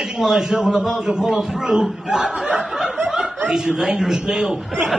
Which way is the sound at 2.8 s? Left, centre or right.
Centre.